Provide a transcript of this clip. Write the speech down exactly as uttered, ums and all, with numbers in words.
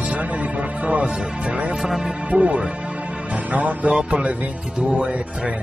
Bisogno di qualcosa, telefonami pure, ma non dopo le ventidue e trenta.